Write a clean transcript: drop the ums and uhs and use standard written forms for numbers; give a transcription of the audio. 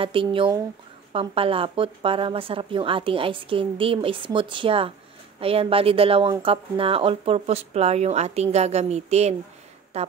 Natin yung pampalapot para masarap yung ating ice candy, ma-smooth siya. Ayan, bali 2 cup na all-purpose flour yung ating gagamitin.